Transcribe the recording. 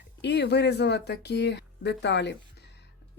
І вирізала такі деталі.